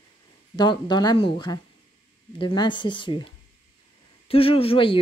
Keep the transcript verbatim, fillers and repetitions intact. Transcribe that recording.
Dans, dans l'amour, hein. Demain, c'est sûr. Toujours joyeux.